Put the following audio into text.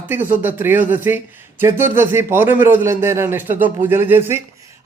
కార్తీక శుద్ధ త్రయోదశి, చతుర్దశి, పౌర్ణమి రోజులందైనా నిష్ఠతో పూజలు చేసి.